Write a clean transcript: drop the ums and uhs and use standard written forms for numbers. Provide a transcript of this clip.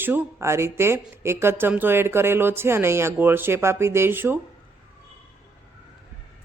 આ રીતે એક જ ચમચો એડ કરેલો છે અને અહીંયા ગોળ શેપ આપી દઈશું.